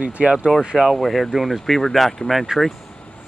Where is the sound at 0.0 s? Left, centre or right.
Right.